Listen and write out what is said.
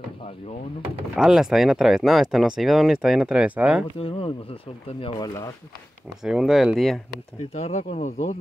Salió uno. ¡Hala! Está bien atravesada. No, esta no se iba, ¿dónde está bien atravesada? No, no se suelta ni a balazos. La segunda del día. Y tarda con los dos.